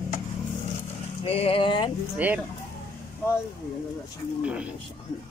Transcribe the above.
Ren, Ren. Ay, wala na.